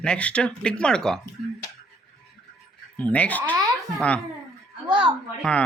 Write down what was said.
Next tick ಮಾಡ್ಕೊ. Next. ಹಾಂ.